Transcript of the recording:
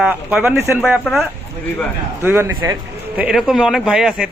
কয়বার নিছেন ভাই আপনারা? দুইবার নিছেন। তো এরকমই অনেক ভাই আছে।